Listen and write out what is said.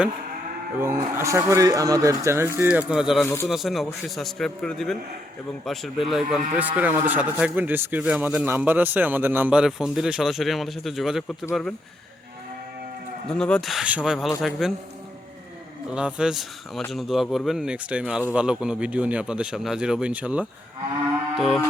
এবং আশা করি আমাদের চ্যানেলটি আপনারা যারা নতুন আছেন অবশ্যই সাবস্ক্রাইব করে দিবেন এবং পাশের bell icon press করে আমাদের সাথে থাকবেন। ডিসক্রিপশনে আমাদের নাম্বার আছে, আমাদের নাম্বারে ফোন দিলে সরাসরি আমাদের সাথে যোগাযোগ করতে পারবেন। ধন্যবাদ, সবাই ভালো থাকবেন, আল্লাহ হাফেজ। আমার জন্য দোয়া করবেন। নেক্সট টাইমে আরও ভালো কোনো ভিডিও নিয়ে আপনাদের সামনে হাজির হবো ইনশাল্লাহ। তো।